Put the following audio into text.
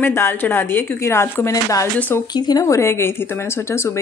मैं दाल चढ़ा दी है क्योंकि रात को मैंने दाल जो सोक की थी ना वो रह गई थी, तो मैंने सोचा सुबह।